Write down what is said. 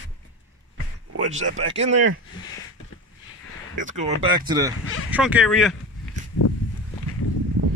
Wedge that back in there. It's going back to the trunk area.